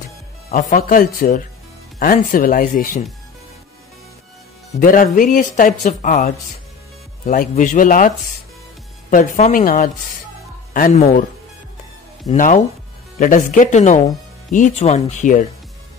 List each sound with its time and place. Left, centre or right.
0.5 s speech: left
4.7 s speech: left
9.1 s speech: left
12.3 s speech: left